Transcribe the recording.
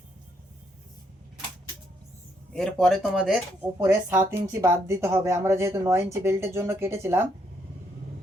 এরপরে তোমাদের উপরে 7 ইঞ্চি বাদ দিতে হবে। আমরা যেহেতু 9 ইঞ্চি বেল্টের জন্য কেটেছিলাম।